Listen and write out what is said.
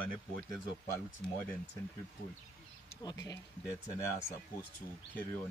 Nebhodi elizobhala ukuthi more than 10 people that are supposed to carry on.